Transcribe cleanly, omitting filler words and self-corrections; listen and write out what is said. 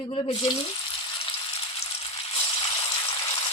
এগুলো ভেজে নিই।